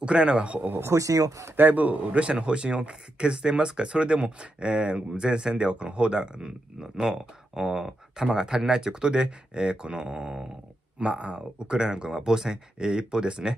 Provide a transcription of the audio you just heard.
ウクライナは方針を、だいぶロシアの方針を削っていますが、それでも、前線ではこの砲弾の弾が足りないということで、この、まあ、ウクライナ軍は防戦一方ですね。